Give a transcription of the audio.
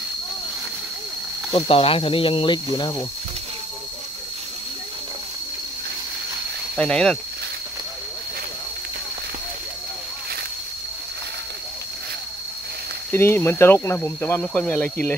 ต้นเต่าร้างแถวนี้ยังเล็กอยู่นะครับผม ไปไหนนั่น ที่นี้เหมือนจะรกนะผมแต่ว่าไม่ค่อยมีอะไรกินเลย